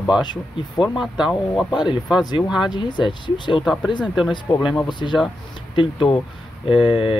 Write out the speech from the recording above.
Abaixo e formatar o aparelho, fazer o hard reset. Se o seu está apresentando esse problema, você já tentou.